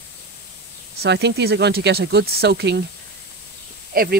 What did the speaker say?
So I think these are going to get a good soaking every